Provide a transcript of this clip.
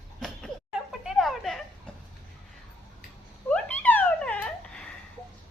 Pudica அவனை, ஊட்டிடா அவனை.